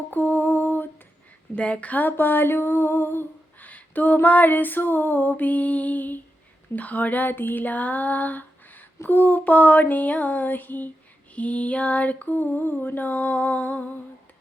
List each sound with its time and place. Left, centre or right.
0.1 s lullaby: left
1.5 s a sound: centre
6.7 s female singing: left